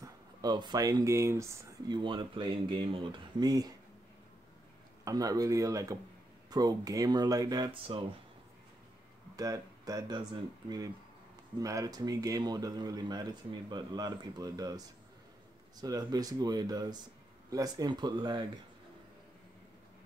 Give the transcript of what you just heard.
Of fighting games you want to play in game mode. Me, I'm not really a pro gamer like that, so that doesn't really matter to me. Game mode doesn't really matter to me, but a lot of people it does. So that's basically what it does. Less input lag.